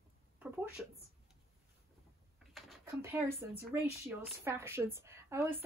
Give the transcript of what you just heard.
Proportions. Comparisons, ratios, fractions. I was